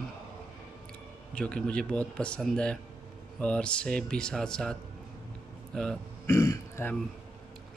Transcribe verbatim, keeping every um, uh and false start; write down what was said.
जो कि मुझे बहुत पसंद है, और सेब भी साथ साथ। हम।